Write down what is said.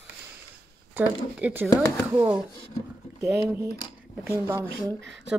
So it's a really cool game here, the pinball machine. So.